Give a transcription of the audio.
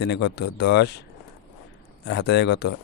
3 কত? 10, আর হাতে কত?